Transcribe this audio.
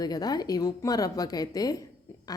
కదా, ఈ ఉప్మా రవ్వకైతే.